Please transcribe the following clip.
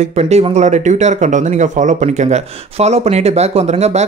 Click பண்ணிட்டு இவங்களோட Twitter account வந்து நீங்கள் ஃபாலோ பண்ணிக்கோங்க. ஃபாலோ பண்ணிட்டு பேக் வந்துருங்க. பேக்.